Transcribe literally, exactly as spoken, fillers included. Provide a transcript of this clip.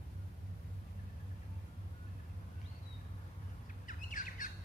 (no speech)